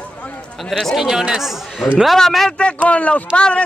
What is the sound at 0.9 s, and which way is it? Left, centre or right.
Speech, centre.